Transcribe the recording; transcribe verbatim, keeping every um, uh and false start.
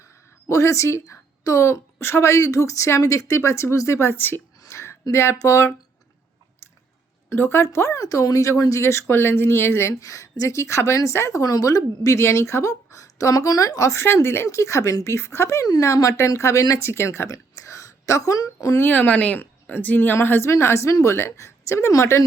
বসেছি, তো সবাই ঢুকছে, আমি দেখতেই পাচ্ছি, বুঝতেই পারছি। দেওয়ার পর ঢোকার পর তো উনি যখন জিজ্ঞেস করলেন, যিনি এলেন, যে কী খাবেন স্যার, তখন ও বললো বিরিয়ানি খাবো। তো আমাকে ওনার অপশান দিলেন, কী খাবেন, বিফ খাবেন না মাটন খাবেন না চিকেন খাবেন। তখন উনি মানে যিনি আমার হাজব্যান্ড হাজব্যান্ড বললেন যে আমাদের মাটন।